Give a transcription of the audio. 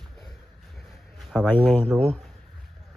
ผ้าใบใหญ่ลง